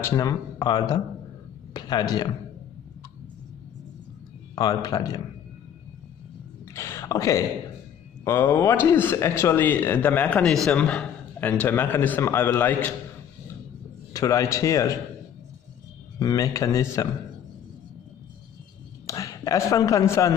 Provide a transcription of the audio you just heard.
Platinum or the palladium or palladium. Okay, what is actually the mechanism? And the mechanism I would like to write here. Mechanism. As far concerned.